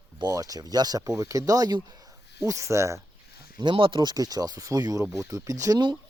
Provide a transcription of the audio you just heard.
Бачив. Я ще повикидаю усе. Нема трошки часу. Свою роботу піджену.